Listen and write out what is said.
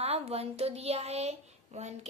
हाँ, 1 तो दिया है, 1 के।